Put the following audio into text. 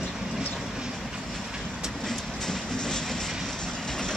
(no speech)